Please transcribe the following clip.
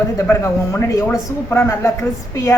வந்து இதை பாருங்க, உங்க முன்னாடி எவ்வளோ சூப்பராக நல்லா கிறிஸ்பியாக.